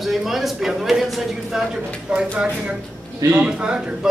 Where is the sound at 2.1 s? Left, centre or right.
Centre.